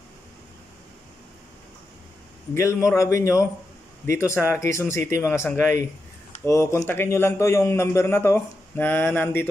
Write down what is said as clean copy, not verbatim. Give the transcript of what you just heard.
Gilmore Avenue dito sa Quezon City mga sangkay. O kontakin nyo lang to yung number na to na nandito.